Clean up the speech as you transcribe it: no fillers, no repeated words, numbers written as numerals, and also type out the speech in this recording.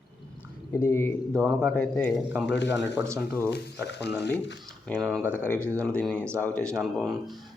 ఇది దోమకాటు అయితే కంప్లీట్గా 100% తట్టుకుందండి. నేను గత ఖరీఫ్ సీజన్లో దీన్ని సాగు చేసిన అనుభవం.